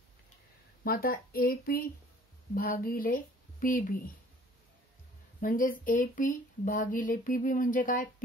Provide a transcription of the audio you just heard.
मग आता AP भागिले PB म्हणजेच AP भागिले PB म्हणजे काय?